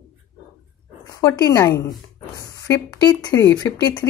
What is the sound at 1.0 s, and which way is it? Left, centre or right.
Speech, centre.